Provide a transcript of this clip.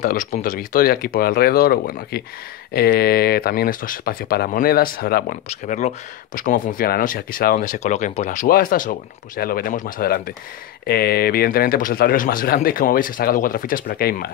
De los puntos de victoria aquí por alrededor, o bueno, aquí también estos espacios para monedas. Habrá, bueno, pues que verlo, pues cómo funciona, ¿no? Si aquí será donde se coloquen pues las subastas, o bueno, pues ya lo veremos más adelante. Evidentemente, pues el tablero es más grande, como veis, he sacado cuatro fichas, pero aquí hay más.